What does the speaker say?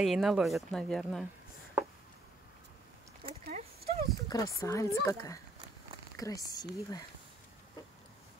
Ей наловят, наверное. Красавица какая. Красивая.